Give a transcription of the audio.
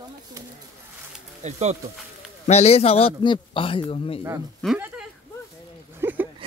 El Toto. Melissa, vos ni... Ay, Dios mío. ¿Mm?